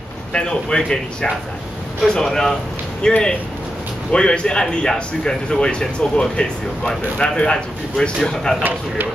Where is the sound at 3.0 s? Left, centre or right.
Centre.